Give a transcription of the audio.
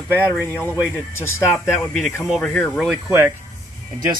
Battery, and the only way to stop that would be to come over here really quick and